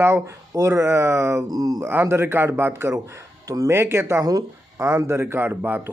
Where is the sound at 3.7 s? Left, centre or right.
Right.